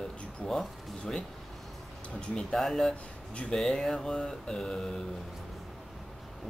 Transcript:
Du bois, désolé, du métal, du verre.